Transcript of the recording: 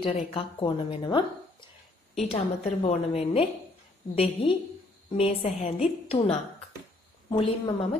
එකක් ඕන වෙනවා. ඊට අමතරව ඕන වෙන්නේ දෙහි මේස හැඳි 3ක්. මුලින්ම මම